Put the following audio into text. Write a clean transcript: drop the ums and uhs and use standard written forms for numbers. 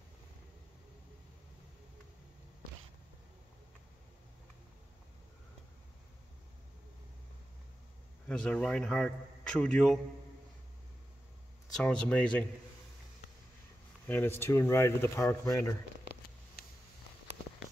There's a Reinhardt TruDual. Sounds amazing. And it's tuned right with the Power Commander.